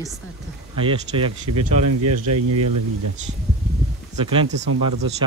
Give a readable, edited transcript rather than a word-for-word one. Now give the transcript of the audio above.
Niestety. A jeszcze jak się wieczorem wjeżdża i niewiele widać. Zakręty są bardzo ciasne.